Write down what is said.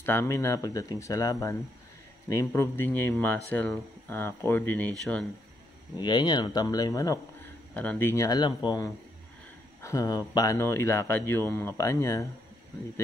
Stamina pagdating sa laban. Na-improve din niya yung muscle coordination. Gaya niya, matamlay manok. Parang di niya alam kung paano ilakad yung mga paa niya. Dito.